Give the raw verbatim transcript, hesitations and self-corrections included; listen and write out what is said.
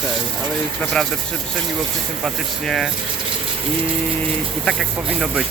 Ale jest naprawdę przy, przemiło, przesympatycznie i, i tak jak powinno być.